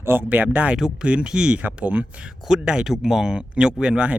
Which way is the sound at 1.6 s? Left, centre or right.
Right.